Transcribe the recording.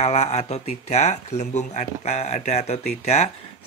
Atau tidak, gelembung ada atau tidak.